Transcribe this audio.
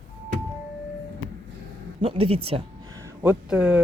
Ну, дивіться, от.